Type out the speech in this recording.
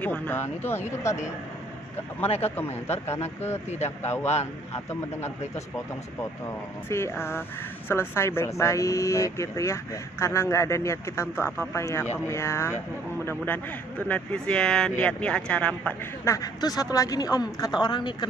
Gimana? Bukan, itu tadi. Mereka komentar karena ketidaktahuan atau mendengar berita sepotong-sepotong. Sih selesai baik-baik gitu ya, karena nggak ada niat kita untuk apa-apa ya, Om ya. Mudah-mudahan tuh netizen lihat nih acara 4. Nah, terus satu lagi nih Om, kata orang nih.